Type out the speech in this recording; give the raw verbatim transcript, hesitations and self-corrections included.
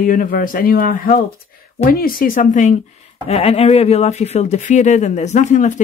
Universe, and you are helped. When you see something, uh, an area of your life you feel defeated and there's nothing left.